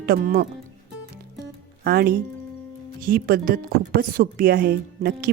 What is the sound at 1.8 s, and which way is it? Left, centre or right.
A woman's voice, right.